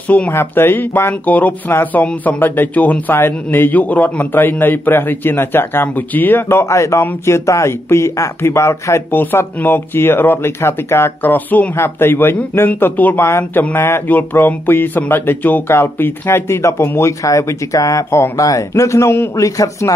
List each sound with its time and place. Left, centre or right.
0.3 s a man's voice: left
19.4 s speech: left